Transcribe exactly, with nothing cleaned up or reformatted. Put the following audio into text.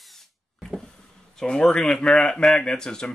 So when working with magnets, it's